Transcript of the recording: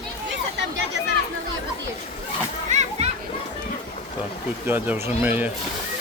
Дивися, там дядя зараз налиє водичку. Так, тут дядя вже миє.